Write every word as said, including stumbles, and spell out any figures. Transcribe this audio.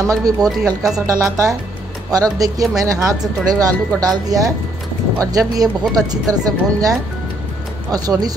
नमक भी बहुत ही हल्का सा डलाता है। और अब देखिए मैंने हाथ से तोड़े हुए आलू को डाल दिया है। और जब ये बहुत अच्छी तरह से भून जाए और सोनी।